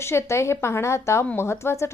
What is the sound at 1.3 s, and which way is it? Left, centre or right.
Speech, left.